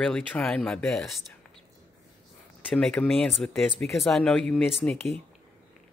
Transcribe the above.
Really trying my best to make amends with this because I know you miss Nikki.